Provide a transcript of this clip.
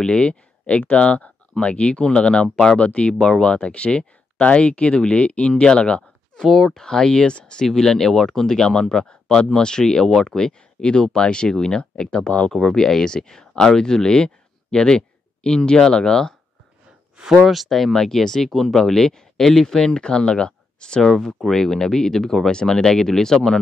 Hoile ekta maiki kun laga naam Parvati Barua thakishe, tai ke tu hoile India laga fourth highest civilian award, kuntu ke aman pra Padma Shri Award koi, etu paishe koina ekta bhal khobor bi ahi ase. Aru etu hoile yate India laga first time maiki ase kun pra hoile elephant khan laga serve kure koina bi etu bi khobor paise. Mane tai ke tu hoile sob manu.